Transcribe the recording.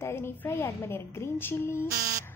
ಇದ್ದೀನಿ. ಫ್ರೈ ಆದಮೇಲೆ 2 green chilli.